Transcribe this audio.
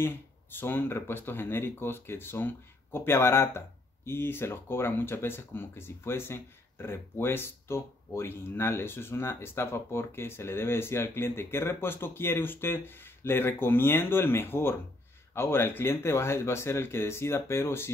Son repuestos genéricos que son copia barata y se los cobran muchas veces como que si fuesen repuesto original. Eso es una estafa porque se le debe decir al cliente: ¿qué repuesto quiere usted? Le recomiendo el mejor. Ahora el cliente va a ser el que decida, pero si